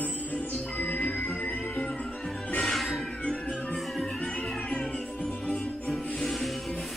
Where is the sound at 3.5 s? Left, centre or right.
Left.